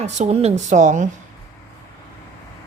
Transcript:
012